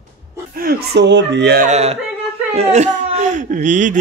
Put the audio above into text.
Sobija. Vidij.